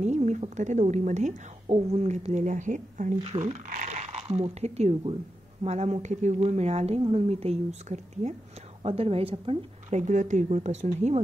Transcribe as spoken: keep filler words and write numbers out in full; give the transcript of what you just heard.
मी फक्त त्या दोरीमध्ये ओवून घेतलेले आहेत. आणि हे मोठे तिळगुळ, मला मोठे तिळगुळ मिळाले म्हणून मी ते यूज करते आहे, अदरवाईज आपण रेग्युलर तिळगुळपासूनही.